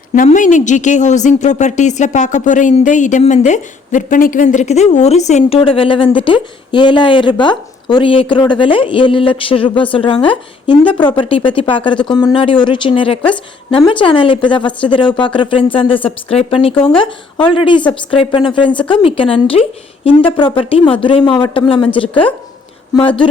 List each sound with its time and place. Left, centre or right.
0.1 s a woman's voice: left
11.2 s a woman's voice: left